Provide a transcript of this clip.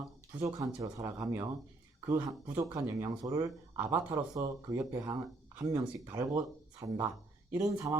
부족한 채로 살아가며 그 부족한 영양소를 아바타로서 그 옆에 한 명씩 달고 산다. 이런 상황.